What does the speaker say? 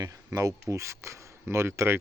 На впуск 0,3.